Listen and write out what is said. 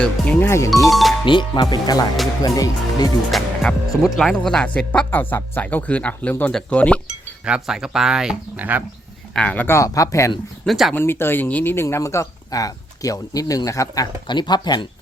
ง่ายๆอย่างนี้นี้มาเป็นกระดาษให้เพื่อนๆได้ดูกันนะครับ สมมติล้างทำความสะอาดเสร็จปั๊บเอาสับใส่เข้าคืนอ่ะเริ่มต้นจากตัวนี้นะครับใส่เข้าไปนะครับ แล้วก็พับแผ่นเนื่องจากมันมีเตยอย่างนี้นิดนึงนะมันก็ เกี่ยวนิดนึงนะครับอ่ะคราวนี้พับแผ่น